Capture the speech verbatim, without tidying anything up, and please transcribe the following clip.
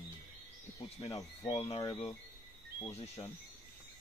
It puts me in a vulnerable position.